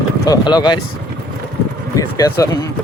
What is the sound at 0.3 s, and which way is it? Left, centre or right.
Speech, centre.